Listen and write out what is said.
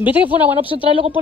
¿Viste que fue una buena opción traerlo con